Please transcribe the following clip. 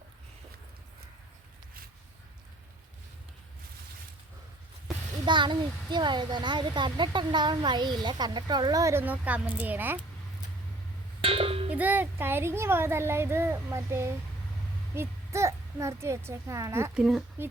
ഇതാണ് നിത്യവഴുതന. ഇത് കണ്ടിട്ടുണ്ടാവാൻ വഴിയില്ല, കണ്ടിട്ടുള്ളവരൊന്ന് കമൻറ്റ് ചെയ്യണേ. ഇത് കരിഞ്ഞു പോയതല്ല, ഇത് മറ്റേ വിത്ത് നിർത്തി വെച്ചേക്കാണ്. വിത്തിന്.